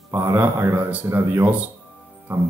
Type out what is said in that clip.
Para agradecer a Dios también.